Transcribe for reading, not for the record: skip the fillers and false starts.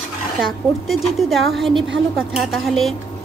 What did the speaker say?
তা পড়তে যেহেতু দেওয়া হয়নি, ভালো কথা, তাহলে।